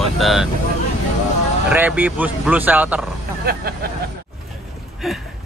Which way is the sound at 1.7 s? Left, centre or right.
Centre.